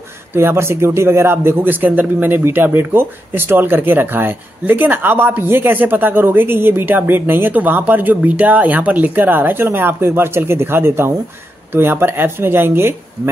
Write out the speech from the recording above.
तो यहाँ पर सिक्योरिटी वगैरह आप देखोगे, इसके अंदर भी मैंने बीटा अपडेट को इंस्टॉल करके रखा है। लेकिन अब आप ये कैसे पता करोगे कि ये बीटा अपडेट नहीं है? तो वहां पर जो बीटा यहाँ पर लिखकर आ रहा है, चलो मैं आपको एक बार चल के दिखा देता हूँ। तो यहाँ पर ऐप्स में जाएंगे,